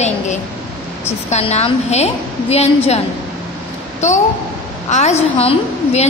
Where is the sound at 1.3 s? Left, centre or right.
Left.